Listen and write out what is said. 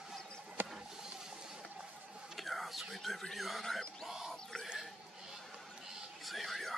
क्या स्पीड पे वीडियो आ रहा है, बाप रे, सही वीडियो।